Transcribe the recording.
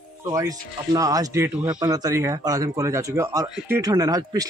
तो गाइस अपना आज डेट हुआ है 15 तारीख है और आज हम कॉलेज आ चुके हैं। और इतनी ठंड है ना आज, पिछले।